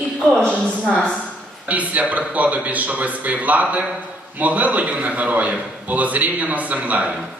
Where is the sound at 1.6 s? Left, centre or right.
Right.